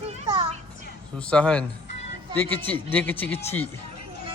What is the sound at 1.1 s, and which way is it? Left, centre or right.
A man's voice, centre.